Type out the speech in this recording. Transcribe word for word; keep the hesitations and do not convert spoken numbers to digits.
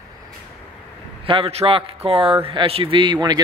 Have a truck, car, S U V, you wanna get